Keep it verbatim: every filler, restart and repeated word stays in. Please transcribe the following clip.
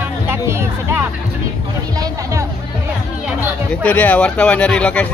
Daging sedap. Sini negeri lain tak ada. Dekat sini ada. Itu dia wartawan dari lokasi.